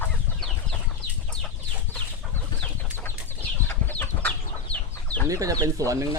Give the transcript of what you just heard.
ตรงนี้ก็จะเป็นสวนหนึ่งนะ